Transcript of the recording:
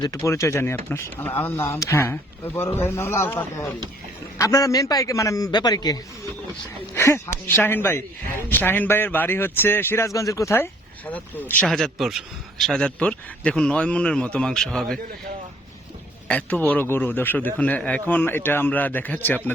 একটু পরিচয় জানি আপনার। আমার নাম? হ্যাঁ। ওই বড় ভাইয়ের নাম হলো আলতাফ ব্যাপারী। আপনারা মেন পাই মানে ব্যাপারী কে? শাহিন ভাই। শাহিন ভাইয়ের বাড়ি হচ্ছে সিরাজগঞ্জের কোথায়? শাহজাদপুর। শাহজাদপুর। দেখুন 9 মনের মতো মাংস হবে, এত বড় গরু। দর্শক দেখুন, এখন এটা আমরা দেখাচ্ছি আপনাদের।